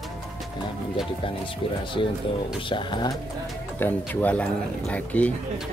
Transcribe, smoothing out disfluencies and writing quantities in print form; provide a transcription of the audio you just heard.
Ya, menjadikan inspirasi untuk usaha dan jualan lagi.